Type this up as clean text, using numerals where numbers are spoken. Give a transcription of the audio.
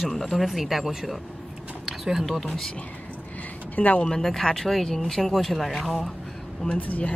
什么的都是自己带过去的，所以很多东西。现在我们的卡车已经先过去了，然后我们自己还。